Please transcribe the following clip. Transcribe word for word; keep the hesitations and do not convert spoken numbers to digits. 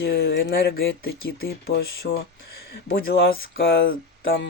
Енергетики, типу, що, будь ласка, там.